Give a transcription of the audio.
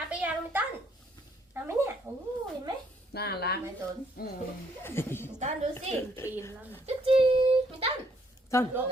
ไปยังมิตันเอาไหมเนี่ยโอ้เห็นไหม น่ารัก ไม่สน มิตันดูสิ ปีนแล้วนะ จิ๊บจิ๊บมิตัน ต้น